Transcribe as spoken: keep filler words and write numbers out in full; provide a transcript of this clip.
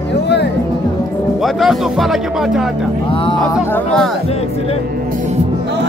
Wa tla tsofala ke mathata. Ha sa kgona ho etsa niks, ne?